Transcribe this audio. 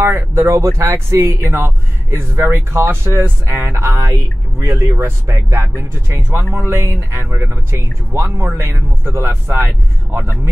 The robotaxi, you know, is very cautious, and I really respect that. We need to change one more lane, and we're gonna change one more lane and move to the left side or the